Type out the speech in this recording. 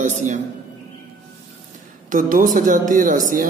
राशियां। तो दो सजातीय राशियां।